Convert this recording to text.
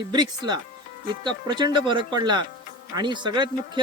ब्रिक्सला इतका प्रचंड फरक पडला. आणि सगळ्यात मुख्य.